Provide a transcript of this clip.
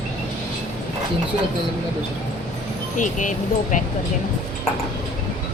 300 होता है, लेकिन मैं 200। ठीक है, दो पैक कर देना.